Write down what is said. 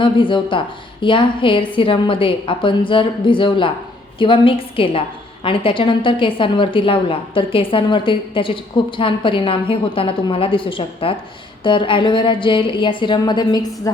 न भिजवता या हेअर सिरममध्ये आपण जर भिजवला किंवा मिक्स केला आणि त्याच्यानंतर केसांवरती लावला तर केसांवरती त्याचे खूप छान परिणाम हे होताना तुम्हाला दिसू शकतात. तर aloe vera gel या सिरममध्ये मिक्स.